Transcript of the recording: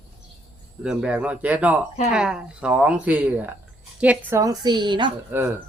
เริ่มแรกเนาะ7เนาะ ค่ะ 2 4อ่ะ 724เนาะ เออ